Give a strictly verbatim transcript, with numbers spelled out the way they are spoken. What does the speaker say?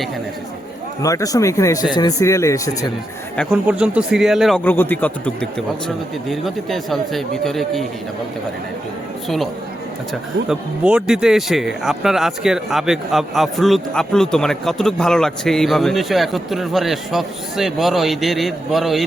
এখানে এসেছি। নয়টার সময় এখানে এসেছেন, সিরিয়ালে এসেছেন। এখন পর্যন্ত সিরিয়ালের অগ্রগতি কতটুকু দেখতে পাচ্ছেন? অগ্রগতি ধীরগতিতে চলছে, ভিতরে কি এটা বলতে পারি না, একটু স্লো। আচ্ছা, তো ভোট দিতে এসে আপনার আজকের আবেগ আ- আপ্লুত আপ্লুত মানে কতটুকু ভালো লাগছে এইভাবে? উনিশশো একাত্তরের পরে সবচেয়ে বড় ঈদের ঈদ, বড় ঈদ।